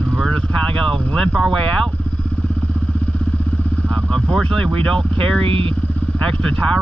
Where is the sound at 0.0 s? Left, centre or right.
Centre.